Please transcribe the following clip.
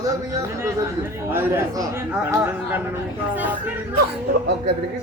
കണ്ണും കണ്ണും. ഒക്കെ.